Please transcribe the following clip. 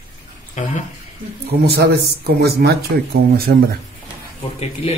Ajá. ¿Cómo sabes cómo es macho y cómo es hembra? Porque aquí le